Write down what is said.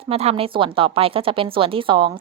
มาทำในส่วนต่อไปก็จะเป็นส่วนที่2